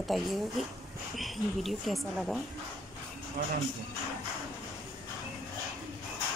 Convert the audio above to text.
बताइएगा कि वीडियो कैसा लगा।